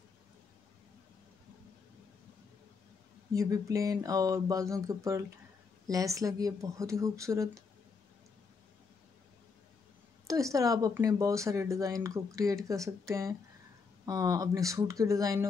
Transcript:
ये भी प्लेन और बाजुओं के ऊपर लेस लगी है, बहुत ही खूबसूरत। तो इस तरह आप अपने बहुत सारे डिज़ाइन को क्रिएट कर सकते हैं, अपने सूट के डिज़ाइन।